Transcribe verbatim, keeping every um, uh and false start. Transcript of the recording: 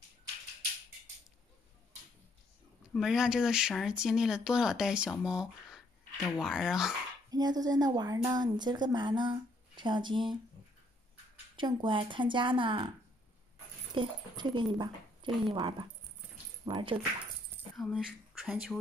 我们让这个绳儿经历了多少代小猫的玩儿啊？人家都在那玩呢，你这干嘛呢？程咬金，真乖，看家呢。给，这给你吧，这给你玩吧，玩这个吧。看我们的传球。